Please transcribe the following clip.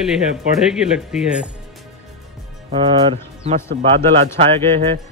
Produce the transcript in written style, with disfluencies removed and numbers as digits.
है, पढ़ेगी लगती है। और मस्त बादल आज छाए गए हैं।